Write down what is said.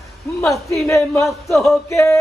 मस्ती में मस्त होके।